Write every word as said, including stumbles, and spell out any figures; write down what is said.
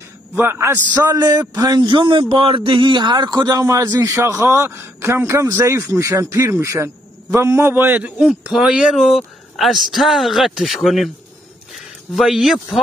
و از سال پنجم باردهی هر کدام از این شاخه کم کم ضعیف می‌شن، پیر می‌شن و ما باید اون پایه رو از ته قطعش کنیم و یه.